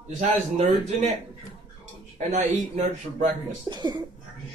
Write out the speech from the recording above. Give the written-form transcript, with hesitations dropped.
This has nerds in it, and I eat nerds for breakfast.